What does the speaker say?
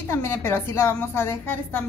Miren, pero así la vamos a dejar. Está